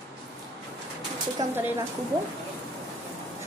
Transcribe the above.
Čekám tady na Kubu.